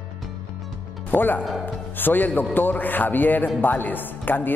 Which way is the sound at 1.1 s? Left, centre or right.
Left.